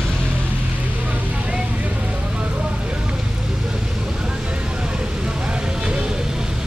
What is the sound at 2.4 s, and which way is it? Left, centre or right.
Vehicle, right.